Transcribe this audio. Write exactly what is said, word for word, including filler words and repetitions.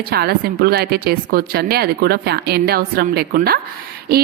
చాలా సింపుల్గా అయితే చేసుకోవచ్చండి. అది కూడా ఫ్యా ఎండ అవసరం లేకుండా. ఈ.